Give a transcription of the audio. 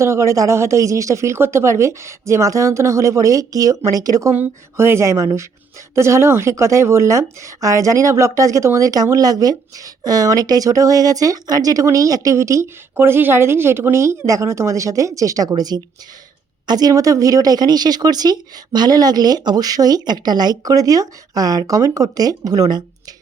করে তারা হয়তো এই জিনিসটা ফিল করতে পারবে যে মাথা যন্ত্রণা হলে পরে কী মানে কীরকম হয়ে যায় মানুষ। তো চলো, অনেক কথাই বললাম, আর জানি না ব্লগটা আজকে তোমাদের কেমন লাগবে। অনেকটাই ছোট হয়ে গেছে, আর যেটুকুনি অ্যাক্টিভিটি করেছি সারাদিন সেটুকুনি দেখানো তোমাদের সাথে চেষ্টা করেছি। আজকের মতো ভিডিওটা এখানেই শেষ করছি। ভালো লাগলে অবশ্যই একটা লাইক করে দিও আর কমেন্ট করতে ভুলো না।